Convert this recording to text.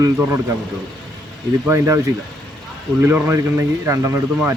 ഉള്ളിൽ തുറന്നെടുക്കാൻ പറ്റുള്ളൂ. ഇതിപ്പോൾ അതിന്റെ ആവശ്യമില്ല. ഉള്ളിൽ ഒരെണ്ണം ഇരിക്കണമെങ്കിൽ രണ്ടെണ്ണം എടുത്ത് മാറ്റി.